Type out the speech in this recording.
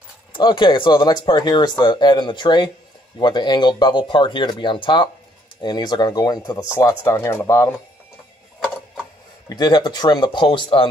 Okay, so the next part here is to add in the tray. You want the angled bevel part here to be on top, and these are going to go into the slots down here on the bottom. We did have to trim the post on